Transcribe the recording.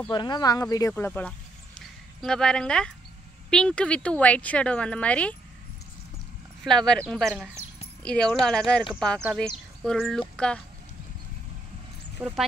போகிறோங்க. வாங்க வீடியோக்குள்ளே போகலாம். இங்கே பாருங்கள், pink with white shadow அந்த மாதிரி ஃப்ளவர். இங்கே பாருங்கள், இது எவ்வளோ அழகாக இருக்குது பார்க்கவே, ஒரு லுக்காக ஒரு.